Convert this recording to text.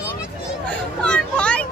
ভয়।